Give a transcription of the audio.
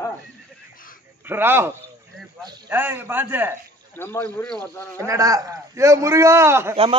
ராவ். ஏய் பாத்து. என்னடா? ஏ முருகா. ஏம்மா.